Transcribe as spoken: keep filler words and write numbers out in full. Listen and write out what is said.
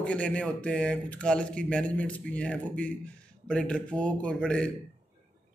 के लेने होते हैं। कुछ कॉलेज की मैनेजमेंट्स भी हैं, वो भी बड़े डरपोक और बड़े।